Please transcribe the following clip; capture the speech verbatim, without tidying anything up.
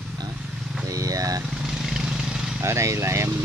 Đó. Thì ở đây là em.